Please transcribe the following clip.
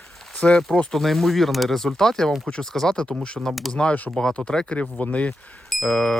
Це просто неймовірний результат, я вам хочу сказати, тому що знаю, що багато трекерів вони.